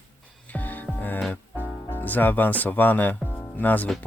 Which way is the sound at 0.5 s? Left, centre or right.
Left.